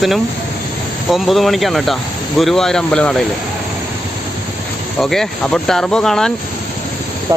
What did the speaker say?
9 മണിക്കാണ് കേട്ടോ ഗുരുവായൂർ അമ്പലനടയിൽ. ഓക്കെ, അപ്പോൾ ടർബോ കാണാൻ.